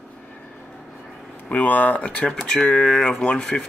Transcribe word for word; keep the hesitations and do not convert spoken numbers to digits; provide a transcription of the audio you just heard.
We want a temperature of one fifty.